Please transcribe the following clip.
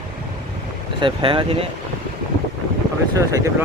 จะใส่แผงแล้วทีนี้ คอมเพรสเซอร์ใส่เรียบร้อย